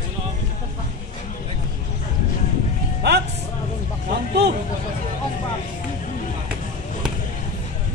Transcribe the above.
Max! 1-2.